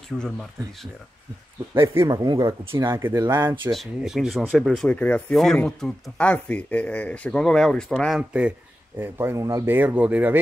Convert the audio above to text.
Chiuso il martedì sera. Lei firma comunque la cucina anche del lunch, e quindi sono sempre le sue creazioni. Firmo tutto. Anzi, secondo me un ristorante, poi in un albergo deve avere.